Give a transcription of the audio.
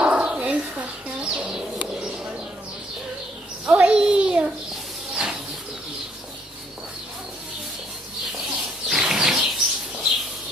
Oh iya.